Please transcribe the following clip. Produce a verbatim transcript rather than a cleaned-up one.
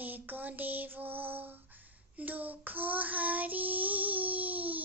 একদেৱ দুখ হাৰি।